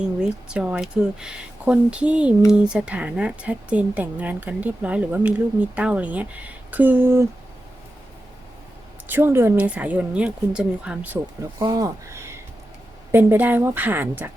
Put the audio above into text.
With joy คือคนที่มีสถานะชัดเจนแต่งงานกันเรียบร้อย หรือว่ามีลูกมีเต้าอะไรเงี้ย คือ ช่วงเดือนเมษายนเนี่ยคุณจะมีความสุข แล้วก็ เป็นไปได้ว่าผ่านจาก